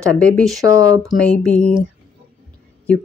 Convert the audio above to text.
A baby shop, maybe you.